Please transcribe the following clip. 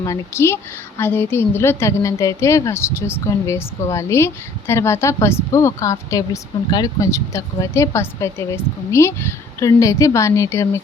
మనకి. అదైతే ఇందులో తగినంత అయితే ఫస్ట్ చూసుకొని వేసుకోవాలి. తర్వాత పసుపు ఒక half table spoon కాడి కొంచెం తక్కువ అయితే పసుపు అయితే వేసుకొని రెండు అయితే బాగా నీట్గా మిక్స్.